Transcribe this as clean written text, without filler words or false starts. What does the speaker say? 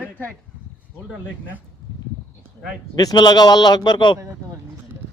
বিসমিল্লাহ গাও, আল্লাহ আকবার কও।